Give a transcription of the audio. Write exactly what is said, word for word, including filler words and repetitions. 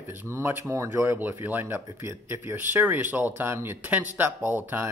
Is much more enjoyable if you lighten up. If you, if you're serious all the time and you're tensed up all the time.